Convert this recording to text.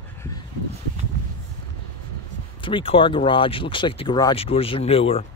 Three-car garage. Looks like the garage doors are newer.